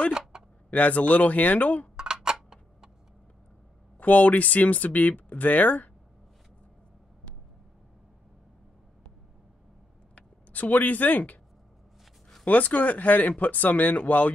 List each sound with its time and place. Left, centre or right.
0.3 s a sound: centre
0.7 s speech: left
2.0 s a sound: centre
4.0 s speech: left
10.1 s speech: left
12.4 s speech: left